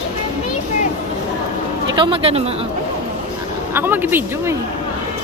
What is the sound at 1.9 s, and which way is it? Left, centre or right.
Speech, centre.